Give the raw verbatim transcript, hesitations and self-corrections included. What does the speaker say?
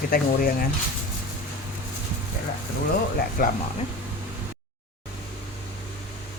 Kita nguring ah. Lak dulu, lak kelama ni.